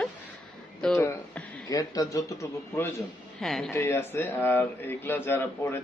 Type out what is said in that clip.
তো গেটটা যতটুকু প্রয়োজন এটাই আছে। আর এগুলা যারা পরে।